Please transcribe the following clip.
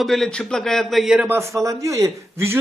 Böyle çıplak ayakla yere bas falan diyor ya. Vücut.